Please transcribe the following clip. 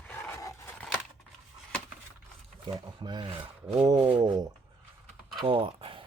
แกะออกมา โอ้ ก็